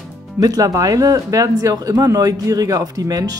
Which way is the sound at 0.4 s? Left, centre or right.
Right.